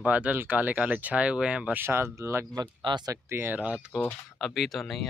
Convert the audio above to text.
बादल काले काले छाए हुए हैं, बरसात लगभग आ सकती है रात को, अभी तो नहीं।